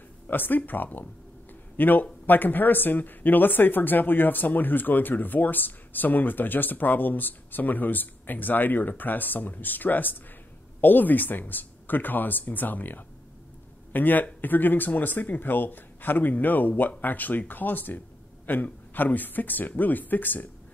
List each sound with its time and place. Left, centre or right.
0.3 s speech: left